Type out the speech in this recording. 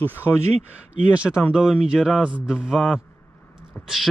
Tu wchodzi i jeszcze tam dołem idzie raz, dwa, trzy.